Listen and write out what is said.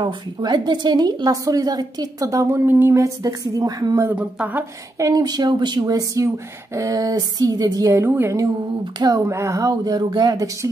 وعندنا تاني la solidarité، التضامن، من مات داك سيدي محمد بن طاهر، يعني مشاو باش يواسيو السيدة ديالو، يعني وبكاو معاها وداروا كاع داكشي.